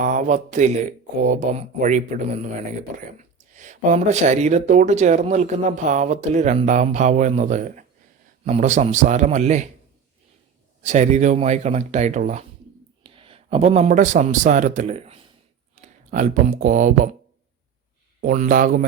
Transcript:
ഭാവത്തിൽ കോപം വഴിപ്പെടുമെന്ന് വേണമെങ്കിൽ പറയാം. അപ്പോൾ നമ്മുടെ ശരീരത്തോട് ചേർന്ന് നിൽക്കുന്ന ഭാവത്തിൽ രണ്ടാം ഭാവം എന്നത് നമ്മുടെ സംസാരമല്ലേ, ശരീരവുമായി കണക്റ്റായിട്ടുള്ള. അപ്പോൾ നമ്മുടെ സംസാരത്തിൽ അല്പം കോപം ഉണ്ടാകുമെന്ന്.